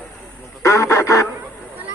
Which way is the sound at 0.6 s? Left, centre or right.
Left.